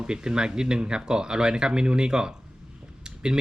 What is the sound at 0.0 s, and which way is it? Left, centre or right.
Speech, right.